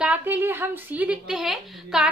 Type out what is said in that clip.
का के लिए हम सी लिखते हैं, का।